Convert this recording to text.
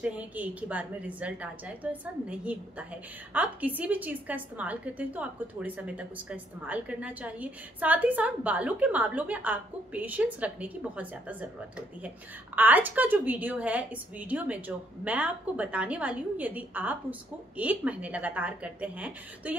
हैं कि एक ही बार में रिजल्ट आ जाए, तो ऐसा नहीं होता है। आप किसी भी चीज़ का इस्तेमाल करते हैं तो आपको थोड़े समय तक उसका इस्तेमाल करना चाहिए। साथ ही साथ बालों के मामलों में आपको पेशेंस रखने की बहुत ज़्यादा ज़रूरत होती है। आज का जो वीडियो है, इस वीडियो में जो मैं आपको बताने वाली हूँ, यदि आप उसको एक महीने लगातार करते हैं तो